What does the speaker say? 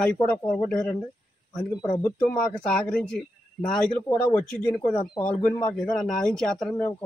అవి కూడా కూలగొట్టారండి. అందుకని ప్రభుత్వం మాకు సహకరించి నాయకులు కూడా వచ్చి దీన్ని కొంచెం పాల్గొని మాకు ఏదైనా న్యాయం చేస్తారని మేము.